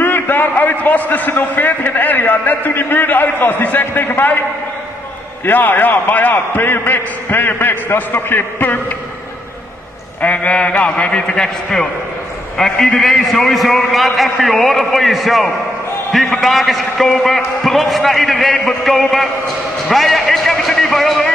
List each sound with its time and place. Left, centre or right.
0.0 s a man's voice: left
10.2 s a man's voice: left; by 19.2 s centre
19.9 s a sound: centre